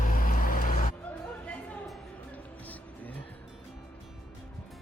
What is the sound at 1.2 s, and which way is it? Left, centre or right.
Music, centre.